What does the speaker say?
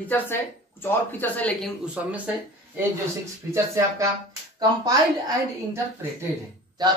Features है, कुछ और फीचर्स है, लेकिन उस सब में से एक जो 6 फीचर्स है आपका compiled and interpreted है।